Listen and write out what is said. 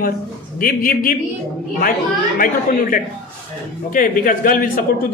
Give, give, give. Microphone you take. Okay, because girl will support to.